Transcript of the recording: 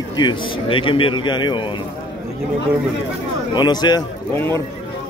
200, lekin berilgani yo'q uni. 21 million. Bunisi qo'ng'ir.